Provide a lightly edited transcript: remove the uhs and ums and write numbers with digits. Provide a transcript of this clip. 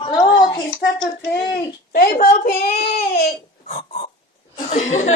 Look, it's Peppa Pig. Peppa Pig.